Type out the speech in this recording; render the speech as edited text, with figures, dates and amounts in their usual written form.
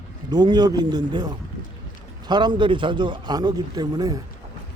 농협이 있는데요. 사람들이 자주 안 오기 때문에.